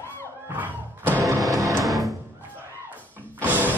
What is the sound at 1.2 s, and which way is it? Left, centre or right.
Music, right.